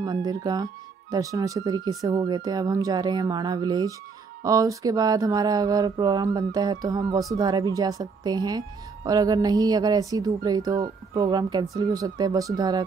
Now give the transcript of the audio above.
मंदिर का दर्शन अच्छे तरीके से हो गए थे। अब हम जा रहे हैं माणा विलेज, और उसके बाद हमारा अगर प्रोग्राम बनता है तो हम वसुधारा भी जा सकते हैं, और अगर नहीं, अगर ऐसी धूप रही तो प्रोग्राम कैंसिल भी हो सकता है वसुधारा।